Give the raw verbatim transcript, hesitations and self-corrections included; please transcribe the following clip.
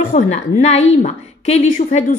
نروحو هنا نايمة، كاين اللي يشوف هادو.